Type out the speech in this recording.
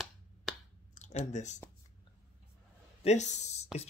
And this. This is